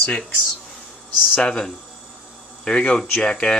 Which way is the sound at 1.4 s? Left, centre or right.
Centre.